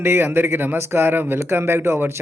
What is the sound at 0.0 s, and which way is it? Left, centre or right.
Speech, right.